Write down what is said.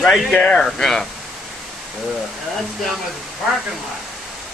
Right there. Yeah. That's down by the parking lot.